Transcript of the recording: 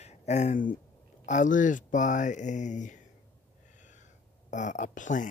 And I live by a plant.